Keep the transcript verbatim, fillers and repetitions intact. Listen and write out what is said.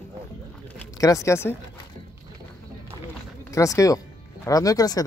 Kraskasi? Kraska yo'q. Родной kraska.